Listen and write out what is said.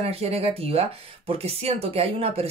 Energía negativa, porque siento que hay una